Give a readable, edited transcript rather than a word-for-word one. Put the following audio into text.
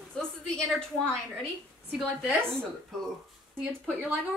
So this is the intertwined. Ready? So you go like this. Another pillow. So you have to put your leg over.